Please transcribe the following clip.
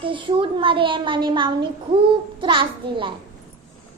शूटमध्ये मने माऊनी खूप त्रास दिलाय.